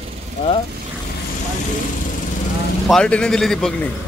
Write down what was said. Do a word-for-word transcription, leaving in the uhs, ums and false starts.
हा? पार्टीने दिली दीपकने.